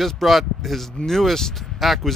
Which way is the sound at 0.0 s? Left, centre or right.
Centre.